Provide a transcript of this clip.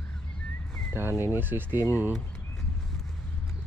Dan ini sistem.